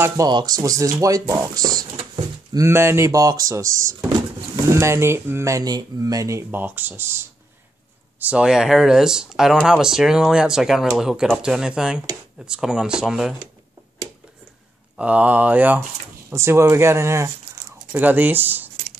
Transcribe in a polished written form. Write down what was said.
Black box was this white box. Many boxes. Many, many, many boxes. So yeah, here it is. I don't have a steering wheel yet, so I can't really hook it up to anything. It's coming on Sunday. Yeah. Let's see what we got in here. We got these.